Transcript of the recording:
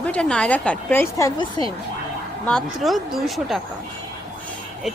এটা নায়রা কাট, প্রাইস থাকবে সেম, মাত্র 200 টাকা।